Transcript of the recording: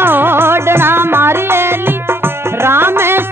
ओढ़ना मारी एली राम।